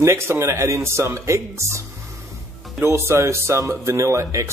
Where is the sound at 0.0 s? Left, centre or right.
Right.